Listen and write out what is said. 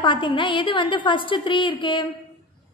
பார்த்தீங்கன்னா எது வந்து ஃபஸ்ட்டு 3 இருக்குது?